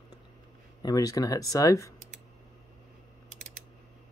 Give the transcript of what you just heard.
And we're just going to hit save.